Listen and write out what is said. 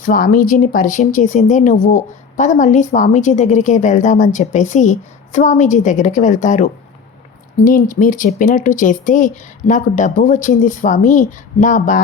స్వామీజీని పరిచయం చేసిందే నువ్వు, పద మళ్ళీ స్వామీజీ దగ్గరికే వెళ్దామని చెప్పేసి స్వామీజీ దగ్గరికి వెళ్తారు. నేను మీరు చెప్పినట్టు చేస్తే నాకు డబ్బు వచ్చింది స్వామి, నా